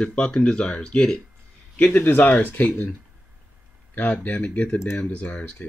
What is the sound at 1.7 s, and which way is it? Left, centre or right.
Speech, left.